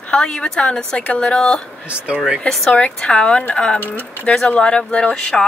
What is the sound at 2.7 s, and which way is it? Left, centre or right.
Speech, left.